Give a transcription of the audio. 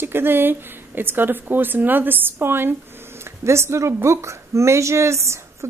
Sticker there. It's got, of course, another spine. This little book measures for